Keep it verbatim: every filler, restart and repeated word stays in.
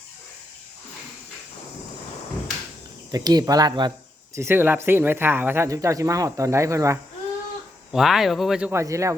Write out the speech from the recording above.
ตะกี้ประหลัดว่าสิซื้อรับซีนไว้ท่าว่าซั่นชุบเจ้าสิมาฮอดตอนใดเพิ่นว่า ว้ายว่าเพิ่นว่าจุกข่อยสิแล้ว